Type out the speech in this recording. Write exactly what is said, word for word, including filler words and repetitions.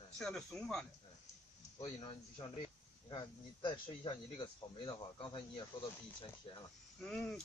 现在松快了。所以呢，你像这，你看你再吃一下你这个草莓的话，刚才你也说的比以前甜了。嗯。